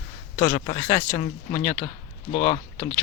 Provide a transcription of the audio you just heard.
Теж перехрестя монета була, там де.